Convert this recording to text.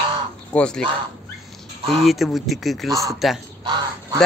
Козлик. И это вот такая красота.